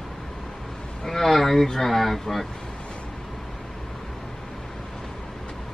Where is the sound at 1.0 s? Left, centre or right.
Centre.